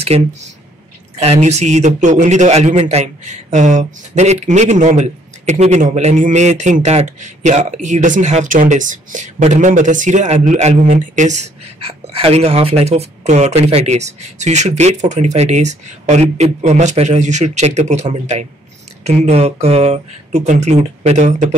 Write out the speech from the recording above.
Skin and you see the only the albumin time, then it may be normal. It may be normal, and you may think that, yeah, he doesn't have jaundice. But remember, the serum albumin is having a half-life of 25 days. So you should wait for 25 days, or much better, you should check the prothrombin time to conclude whether the